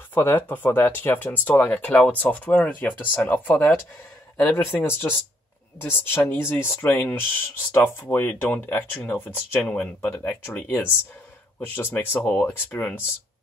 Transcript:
for that, but for that you have to install like a cloud software, you have to sign up for that, and everything is just this Chinesey strange stuff where you don't actually know if it's genuine, but it actually is, which just makes the whole experience